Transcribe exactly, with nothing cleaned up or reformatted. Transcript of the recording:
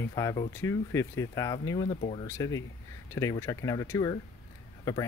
five oh two fiftieth Avenue in the Border City. Today we're checking out a tour of a brand